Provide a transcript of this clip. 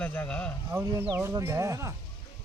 ಜಾಗ. ಅವ್ರದ್ದೊಂದೇ.